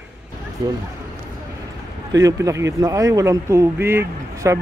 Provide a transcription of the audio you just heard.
Yun. Ito yung pinakita na, ay walang tubig. Sabi.